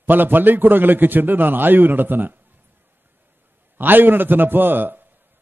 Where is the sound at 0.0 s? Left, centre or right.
Right.